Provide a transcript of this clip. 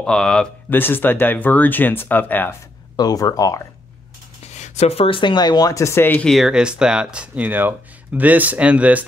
Of, this is the divergence of F over R. So first thing I want to say here is that, you know, this and this,